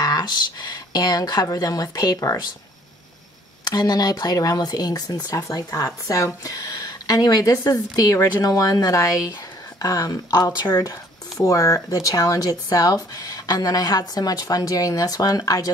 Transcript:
Ash and cover them with papers. And then I played around with inks and stuff like that. So anyway, this is the original one that I altered for the challenge itself. And then I had so much fun doing this one, I just